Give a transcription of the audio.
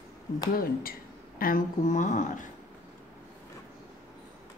Good. M. Kumar.